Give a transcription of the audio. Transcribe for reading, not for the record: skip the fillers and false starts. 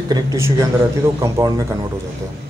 Connective tissue के अंदर आती है तो कंपाउंड में कन्वर्ट हो जाता है।